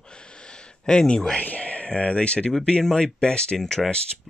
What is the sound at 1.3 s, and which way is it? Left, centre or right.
Speech, left.